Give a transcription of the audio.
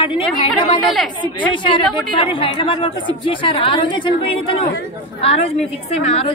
Hyderabad shift చేశారు, dead body Hyderabad వరకు shift చేశారు. ఆ రోజే చనిపోయింది తను. ఆ రోజు మేము ఫిక్స్ అయ్యాము. ఆ రోజు.